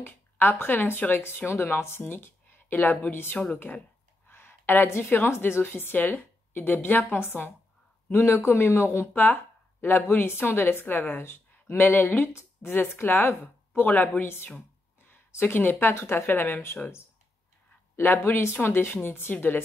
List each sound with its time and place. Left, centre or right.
0.0 s a woman's voice: left
4.3 s a sound: left
4.8 s a woman's voice: left
8.1 s a man's voice: left
9.1 s a woman's voice: left
14.2 s a woman's voice: left
15.0 s a sound: left
15.8 s a woman's voice: left
17.9 s a woman's voice: left